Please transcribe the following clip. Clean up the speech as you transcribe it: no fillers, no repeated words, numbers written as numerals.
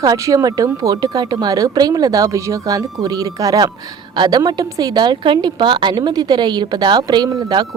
காட்சியை மட்டும் போட்டு காட்டுமாறு பிரேமலதா விஜயகாந்த் கூறியிருக்காராம். அதை மட்டும் செய்தால் கண்டிப்பா அனுமதி தர இருப்பதா பிரேமலதா.